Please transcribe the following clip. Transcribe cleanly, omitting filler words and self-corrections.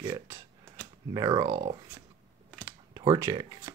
Get Marill. Torchic.